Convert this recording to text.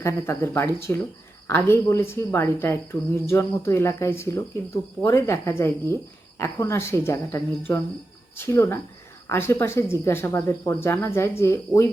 এখানে তাদের বাড়ি ছিল। আগেই বলেছি বাড়িটা একটু নির্জন মতো এলাকায় ছিল, কিন্তু পরে দেখা যায় গিয়ে এখন আর সেই জায়গাটা নির্জন ছিল না। আশেপাশে জিজ্ঞাসাবাদের পর জানা যায় যে ওই